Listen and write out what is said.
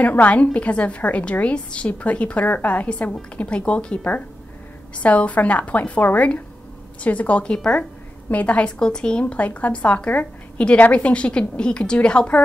Couldn't run because of her injuries. He said, well, can you play goalkeeper? So from that point forward, she was a goalkeeper, made the high school team, played club soccer. He did everything he could do to help her.